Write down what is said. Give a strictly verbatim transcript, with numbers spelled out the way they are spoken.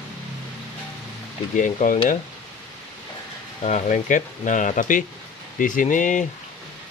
Gigi engkolnya. Nah, lengket. Nah, tapi di sini.